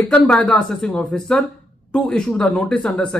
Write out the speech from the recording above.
Taken by the assessing officer to issue the notice under